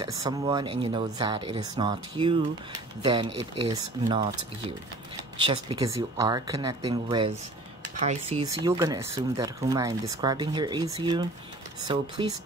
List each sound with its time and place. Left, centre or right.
0.2 s speech: centre
3.3 s speech: right
4.0 s speech: centre
5.4 s speech: centre